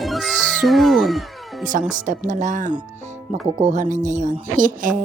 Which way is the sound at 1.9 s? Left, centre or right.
Right.